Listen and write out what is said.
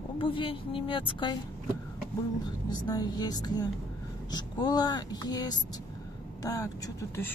Обуви немецкой был, не знаю, есть ли. Школа есть. Так, что тут еще?